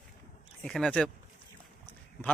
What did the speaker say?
এখানে আছে।